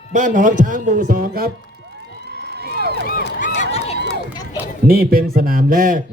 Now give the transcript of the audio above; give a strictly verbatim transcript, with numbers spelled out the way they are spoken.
บ้านหนองช้างหมู่สองครับ นี่เป็นสนามแรก